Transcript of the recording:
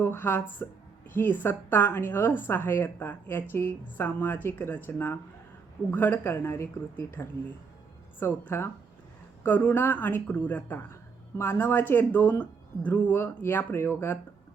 ही सत्ता आणि असहाय्यता याची सामाजिक रचना उघड करणारी कृती ठरली. चौथा, करुणा आणि क्रूरता. मानवाचे दोन ध्रुव या प्रयोगात.